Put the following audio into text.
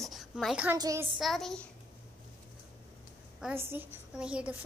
My country is Saudi. Honestly, wanna hear the